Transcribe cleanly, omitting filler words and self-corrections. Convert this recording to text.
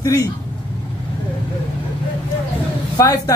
3. 5.